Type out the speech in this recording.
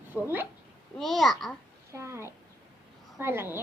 สวยไหม นี่เหรอ ใช่ บ้านหลังเนี้ย